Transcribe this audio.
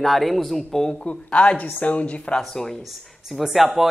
Ensinaremos um pouco a adição de frações. Se você apoia